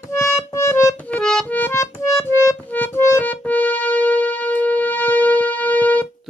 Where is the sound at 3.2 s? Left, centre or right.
Left.